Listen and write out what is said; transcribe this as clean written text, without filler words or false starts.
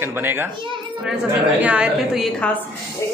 बनेगा। फ्रेंड्स, हम लोग यहाँ आए थे तो ये खास।